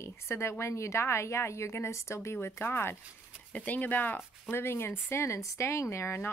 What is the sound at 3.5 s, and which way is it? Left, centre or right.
Speech, left.